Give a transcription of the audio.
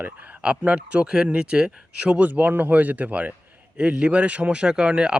আপনার চোখের নিচে সবুজ বর্ণ হয়ে যেতে পারে। এই লিভারের সমস্যার কারণে।